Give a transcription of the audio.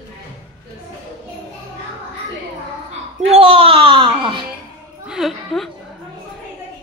哇！